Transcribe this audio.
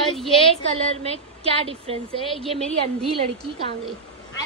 और ये कलर में क्या डिफरेंस है? ये मेरी अंधी लड़की कहाँ गई?